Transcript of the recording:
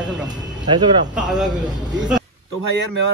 250 ग्राम, आधा किलो। तो भाई यार मैं और